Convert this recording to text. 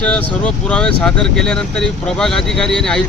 सर्व पुरावे सादर केल्यानंतरही प्रभाग अधिकारी आणि आयुक्त.